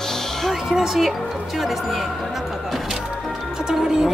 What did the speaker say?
あ、引き出し。こっちはですね、中がカトラリー。